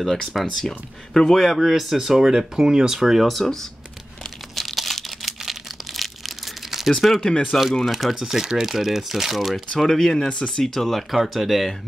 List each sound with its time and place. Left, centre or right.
0.0 s speech: centre
0.7 s speech: centre
1.7 s speech: centre
4.6 s crumpling: centre
7.2 s speech: left
7.8 s speech: centre
9.8 s speech: centre
10.2 s speech: left
10.6 s speech: centre